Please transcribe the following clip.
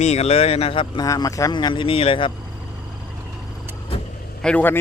นี่กันเลยนะครับนะฮะมาแคมป์กันที่นี่เลยครับ ให้ดูคันนี้